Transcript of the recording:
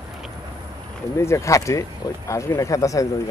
এমনি যে খাটি ওই আসবি না খেতা সাইজ।